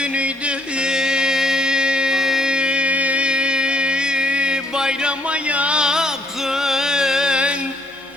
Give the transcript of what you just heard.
Günüydü bayrama yakın.